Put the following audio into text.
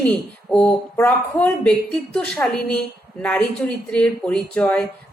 ও প্রখর ব্যক্তিত্বশালিনী নারী চরিত্রের পরিচয়।